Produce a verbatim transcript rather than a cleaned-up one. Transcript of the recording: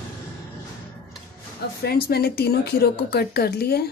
अब फ्रेंड्स मैंने तीनों खीरों को कट कर लिए है।